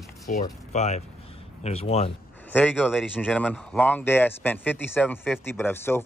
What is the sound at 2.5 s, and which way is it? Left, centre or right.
Speech, centre.